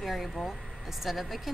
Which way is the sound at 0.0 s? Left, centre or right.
Centre.